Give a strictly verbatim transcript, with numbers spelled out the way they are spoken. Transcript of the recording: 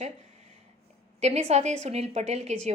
તેમની સાથે સુનિલ પટેલ કે જેઓ.